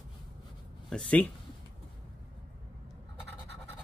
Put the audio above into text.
Let's see.